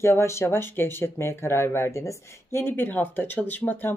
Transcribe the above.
Yavaş yavaş gevşetmeye karar verdiniz. Yeni bir hafta çalışma